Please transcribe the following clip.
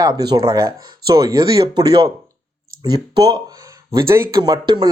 அப்படின்னு சொல்கிறாங்க. ஸோ எது எப்படியோ இப்போ விஜய்க்கு மட்டுமில்லை.